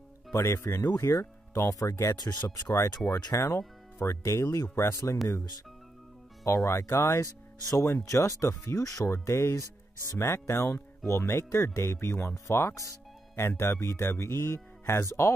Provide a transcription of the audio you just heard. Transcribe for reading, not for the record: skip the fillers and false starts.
But if you're new here, don't forget to subscribe to our channel for daily wrestling news. Alright guys, so in just a few short days, SmackDown will make their debut on Fox, and WWE has